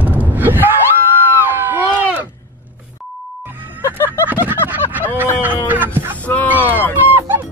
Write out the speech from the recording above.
Oh, you suck!